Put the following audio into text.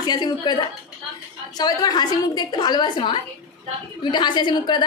হাসি হাসি মুখ করে দাও। সবাই তোমার হাসি মুখ দেখতে ভালোবাসে মা, তুমি একটু হাসি হাসি মুখ করে দাও।